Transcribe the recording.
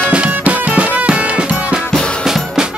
(no speech)